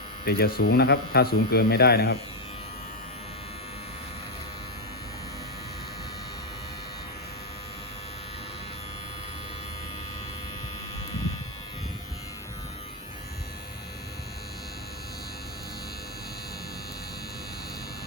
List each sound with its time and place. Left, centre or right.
0.3 s speech: left